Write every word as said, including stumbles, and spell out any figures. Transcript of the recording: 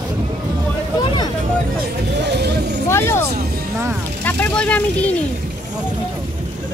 বলো না, তারপর বলবে আমি দিইনি।